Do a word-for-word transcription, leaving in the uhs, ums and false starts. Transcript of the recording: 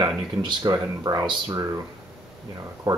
And you can just go ahead and browse through, you know, a